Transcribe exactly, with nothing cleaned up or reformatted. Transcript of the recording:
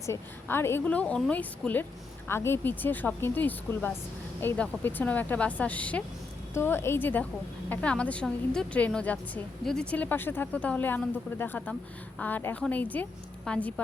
আর এগুলো অন্য স্কুলের, আগে পিছে সব কিন্তু স্কুল বাস। এই দেখো পেছনেও একটা বাস আসছে। তো এই যে দেখো একটা আমাদের সঙ্গে কিন্তু ট্রেনও যাচ্ছে। যদি ছেলে পাশে থাকতো তাহলে আনন্দ করে দেখাতাম। আর এখন এই যে পাঞ্জি।